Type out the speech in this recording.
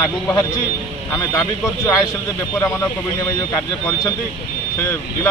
ଆଗକୁ ବାହାରିଛି। ଆମେ ଦାବି କରୁଛୁ ଆଇଏସ୍ଏଲ୍ ଯେ ବେପରୁଆ ମାନ କୋଭିଡ ନିୟମ ଯେଉଁ କାର୍ଯ୍ୟ କରିଛନ୍ତି ସେ ଜିଲ୍ଲା।